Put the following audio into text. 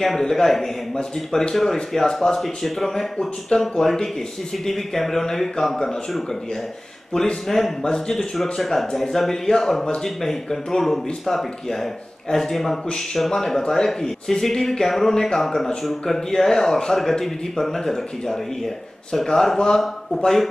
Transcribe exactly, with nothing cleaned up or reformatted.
कैमरे लगाए गए हैं। मस्जिद परिसर और इसके आसपास के क्षेत्रों में उच्चतम क्वालिटी के सीसीटीवी कैमरों ने भी काम करना शुरू कर दिया है। पुलिस ने मस्जिद सुरक्षा का जायजा भी लिया और मस्जिद में ही कंट्रोल रूम भी स्थापित किया है। एसडीएम अंकुश शर्मा ने बताया कि सीसीटीवी कैमरों ने काम करना शुरू कर दिया है और हर गतिविधि पर नजर रखी जा रही है। सरकार व उपायुक्त।